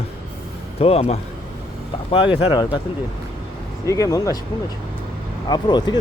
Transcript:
더 아마 빡빡하게 살아갈 것 같은데 이게 뭔가 싶은 거죠. 앞으로 어떻게.